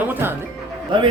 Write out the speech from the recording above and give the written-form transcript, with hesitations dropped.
못하는데?